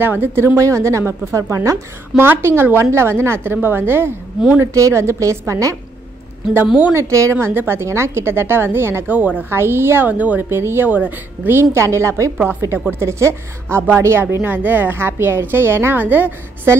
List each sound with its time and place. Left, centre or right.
0.0 s a woman's voice: right
0.6 s a woman's voice: right
4.6 s a woman's voice: right
6.9 s a woman's voice: right
7.3 s a woman's voice: right
11.7 s a woman's voice: right